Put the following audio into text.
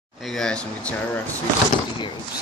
Hey guys, I'm Guitar Rock 360 here. Oops.